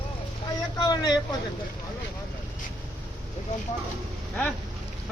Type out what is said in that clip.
51 ને 71. હે.